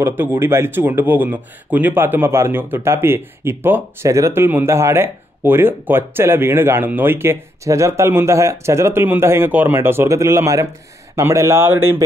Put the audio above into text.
പുറത്തുകൂടി വലിച്ചു കൊണ്ടുപോകുന്നു. കുഞ്ഞുപാത്തുമ്മ പറഞ്ഞു, തുട്ടാപ്പിയെ, ഇപ്പോൾ ഷജറത്തുൽ മുന്തഹാടെ ഒരു കൊച്ചല വീണ് കാണും. നോയിക്കേ, ഷജറത്തുൽ മുന്തഹ നിങ്ങൾക്ക് ഓർമ്മയുണ്ടോ? സ്വർഗത്തിലുള്ള മരം, നമ്മുടെ എല്ലാവരുടെയും.